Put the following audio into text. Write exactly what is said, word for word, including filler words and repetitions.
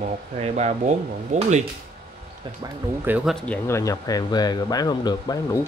một hai ba bốn, ngọn bốn ly. Đây, bán đủ kiểu hết, dạng là nhập hàng về rồi bán không được, bán đủ.